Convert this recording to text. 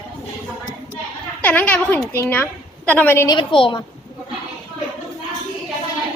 แต่นั่นกลายเป็นขุ่นจริงนะ แต่ทำไมในนี้เป็นโฟมอะ